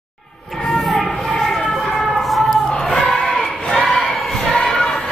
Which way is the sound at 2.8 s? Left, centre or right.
Centre.